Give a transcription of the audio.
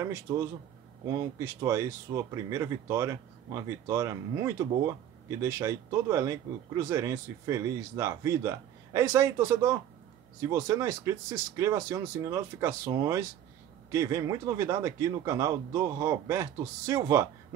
Amistoso, conquistou aí sua primeira vitória, uma vitória muito boa, que deixa aí todo o elenco cruzeirense feliz da vida. É isso aí, torcedor. Se você não é inscrito, se inscreva, acione o sininho de notificações, que vem muita novidade aqui no canal do Roberto Silva.